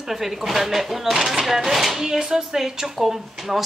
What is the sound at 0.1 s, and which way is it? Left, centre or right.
Speech, centre.